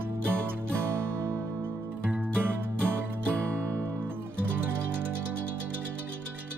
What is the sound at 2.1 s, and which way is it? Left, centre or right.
Music, right.